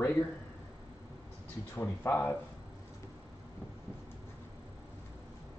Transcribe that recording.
Reagor to 225.